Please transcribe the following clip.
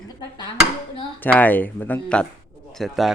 ตัดตามอายุเนาะ ใช่ มันต้องตัดสายตา